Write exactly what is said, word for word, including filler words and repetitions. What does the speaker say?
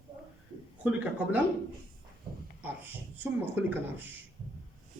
খুলিকা ক্বাবলাল আরশ সুম্মা খুলিকাল আরশ।